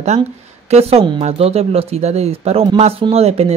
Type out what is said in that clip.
Dan, que son más 2 de velocidad de disparo, más 1 de penetración.